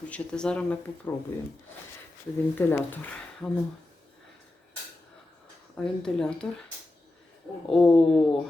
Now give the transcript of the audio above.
Включити. Зараз ми попробуємо. Вентилятор. Ану. А вентилятор? О,